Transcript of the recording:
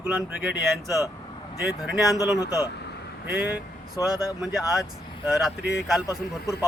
Ulgulan brigade यांचं जे धरणे आंदोलन होतं, हे 16 म्हणजे आज रात्री कालपासून भरपूर पाऊस.